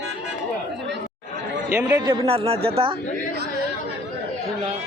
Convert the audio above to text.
ఏం రేట్ చెప్పినారు నా జత?